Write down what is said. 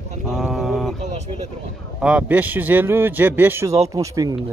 Талашып эле турган. 550 же 560 миң.